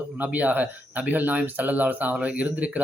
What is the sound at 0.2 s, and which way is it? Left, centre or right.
Speech, right.